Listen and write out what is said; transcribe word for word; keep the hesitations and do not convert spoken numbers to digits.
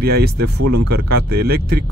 Este full încărcată electric.